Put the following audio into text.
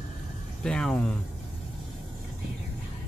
Down.